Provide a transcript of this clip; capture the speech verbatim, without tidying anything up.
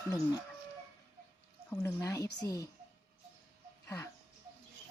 หนึ่งเนี่ย หกหนึ่งนะ เอฟ ซี ค่ะ